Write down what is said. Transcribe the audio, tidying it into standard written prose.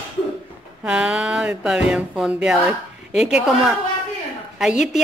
Ah, está bien fondeado. Es que como allí tiene.